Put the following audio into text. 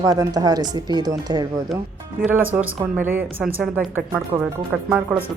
ವಾದಂತಹ ರೆಸಿಪಿ ಇದು ಅಂತ ಹೇಳ್ಬೋದು. ನೀರೆಲ್ಲ ಸೋರಿಸ್ಕೊಂಡ್ಮೇಲೆ ಸಣ್ಣ ಸಣ್ಣದಾಗಿ ಕಟ್ ಮಾಡ್ಕೋಬೇಕು. ಕಟ್ ಮಾಡ್ಕೊಳ್ಳೋ ಸ್ವಲ್ಪ.